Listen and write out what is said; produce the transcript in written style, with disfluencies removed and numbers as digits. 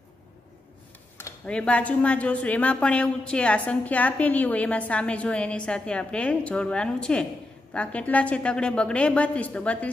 હવે બાજુમાં જોશું, એમાં પણ એવું જ છે. આ સંખ્યા આપેલી હોય એમાં સામે જોઈ એની સાથે આપણે જોડવાનું છે. તો આ કેટલા છે? તગડે બગડે 32. તો 32.